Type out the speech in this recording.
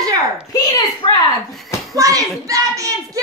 Penis breath! What is Batman's